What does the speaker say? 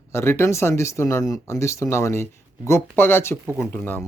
Returns అందిస్తున్నామని గొప్పగా చెప్పుకుంటున్నాము.